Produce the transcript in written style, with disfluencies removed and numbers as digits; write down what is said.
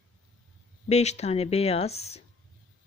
5 tane beyaz.